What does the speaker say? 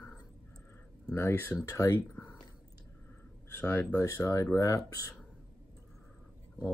Nice and tight, side by side wraps.